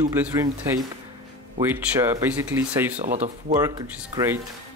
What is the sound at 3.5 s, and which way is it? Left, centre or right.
Speech, centre.